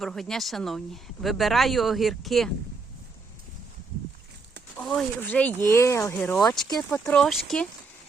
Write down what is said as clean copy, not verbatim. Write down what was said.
Доброго дня, шановні. Вибираю огірки. Ой, вже є огірочки потрошки.